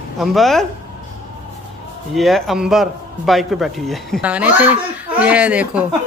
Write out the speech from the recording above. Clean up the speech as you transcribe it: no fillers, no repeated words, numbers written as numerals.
अंबर, ये है अंबर, बाइक पे बैठी हुई है। आने थे, ये देखो।